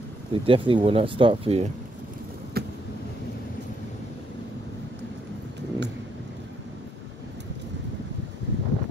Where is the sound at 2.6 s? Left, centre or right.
Right.